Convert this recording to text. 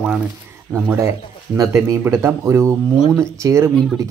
നമ്മുടെ ഇന്നത്തെ മീൻപിടുത്തം. ഒരു 3 ചേറ് മീൻ പിടിക്കും.